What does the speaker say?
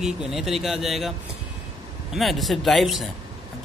कोई नई तरीका आ जाएगा, है ना। जैसे ड्राइव्स हैं।